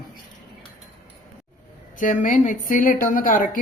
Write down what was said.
ചെമ്മീൻ മിക്സിയിലിട്ടൊന്ന് കറക്കി.